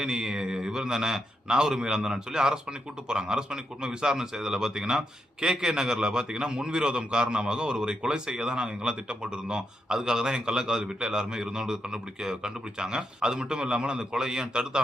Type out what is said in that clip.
நீ இவர் தானே, நாகூர் மீரான் தானே சொல்லி அரெஸ்ட் பண்ணி கூட்டு போறாங்க. அரெஸ்ட் பண்ணி கூட்டு விசாரணை செய்ததில் பார்த்தீங்கன்னா, KK நகர்ல பார்த்தீங்கன்னா முன்விரோதம் காரணமாக ஒருவரை கொலை செய்ய தான் நாங்கள் எங்கெல்லாம் திட்டம் போட்டிருந்தோம், அதுக்காக தான் என் கள்ளக்காதல் வீட்டில் எல்லாருமே இருந்தோம் கண்டுபிடிச்சாங்க. அது மட்டும் இல்லாமல் அந்த கொலையை ஏன் தடுத்தா.